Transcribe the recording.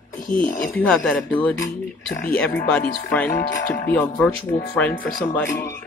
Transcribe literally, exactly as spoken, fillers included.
He, if you have that ability to be everybody's friend, to be a virtual friend for somebody.